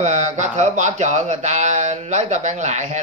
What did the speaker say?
Có thở bỏ chợ người ta lấy ta bán lại hay.